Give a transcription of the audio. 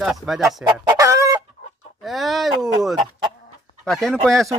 Vai dar certo. É, Udo. Pra quem não conhece o